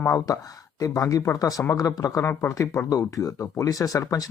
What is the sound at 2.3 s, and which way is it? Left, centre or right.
Speech, left.